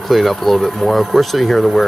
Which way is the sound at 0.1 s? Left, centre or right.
Centre.